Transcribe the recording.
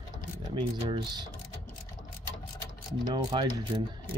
That means there's no hydrogen